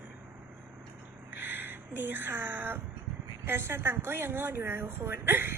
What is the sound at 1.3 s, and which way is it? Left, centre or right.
A woman's voice, right.